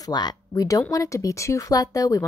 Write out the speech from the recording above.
Flat. We don't want it to be too flat though. We want